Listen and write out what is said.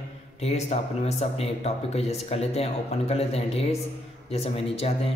ठीक है। तो अपन में से अपने एक टॉपिक को जैसे कर लेते हैं, ओपन कर लेते हैं, ठीक है। जैसे मैं नीचे आते हैं।